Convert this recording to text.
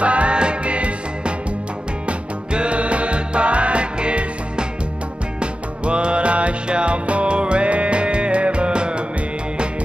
Goodbye, kiss. Goodbye, kiss. What I shall forever miss.